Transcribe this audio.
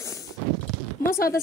Moso.